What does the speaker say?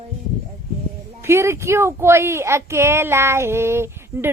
फिर क्यों कोई अकेला है?